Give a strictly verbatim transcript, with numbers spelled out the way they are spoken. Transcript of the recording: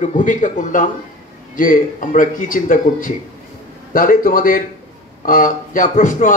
ভূমিকা করলাম যে আমরা কি চিন্তা করছি। তাহলে তোমাদের যা প্রশ্ন।